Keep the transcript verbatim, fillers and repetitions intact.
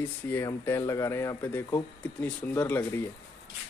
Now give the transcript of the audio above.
ये हम टैन लगा रहे हैं यहाँ पे, देखो कितनी सुंदर लग रही है।